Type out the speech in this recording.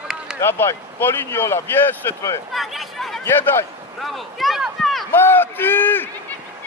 Dawaj, po linii Olaf, jeszcze trochę. Nie daj. Brawo. Mati!